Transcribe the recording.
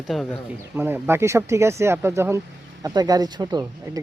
হবে আর কি, মানে বাকি সব ঠিক আছে। আপনার যখন আপনার গাড়ি ছোট একটা।